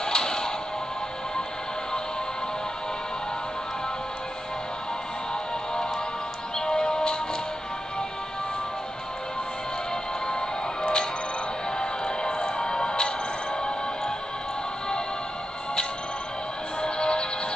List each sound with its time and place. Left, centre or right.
0.0 s music: left
6.6 s music: left
10.2 s music: left
16.8 s music: left